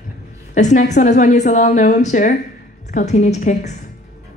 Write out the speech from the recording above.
This next one is one you will all know, I'm sure. It's called Teenage Kicks.